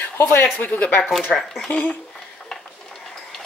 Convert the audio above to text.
Hopefully next week we'll get back on track.